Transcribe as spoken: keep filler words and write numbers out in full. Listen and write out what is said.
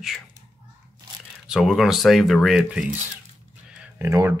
So we're gonna save the red piece. In order